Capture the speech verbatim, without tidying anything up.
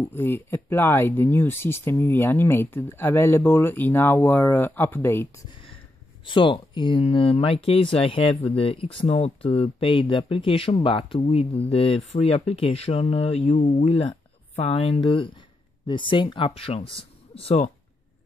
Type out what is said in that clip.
Uh, apply the new System U I Animated available in our update. So in my case I have the Xnote paid application, but with the free application you will find the same options. So.